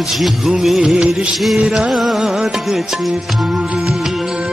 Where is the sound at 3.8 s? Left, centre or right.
Centre.